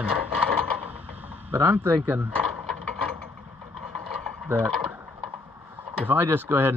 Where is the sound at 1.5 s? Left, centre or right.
Right.